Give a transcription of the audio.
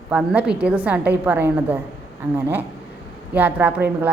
വന്ന പിറ്റേ ദിവസമാണ് കേട്ടോ ഈ പറയണത്. അങ്ങനെ യാത്രാപ്രേമികളായ.